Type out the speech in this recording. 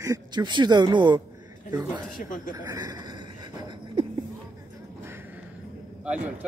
چوپ شده اونو.